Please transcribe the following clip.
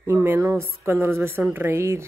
Y menos cuando los ves sonreír.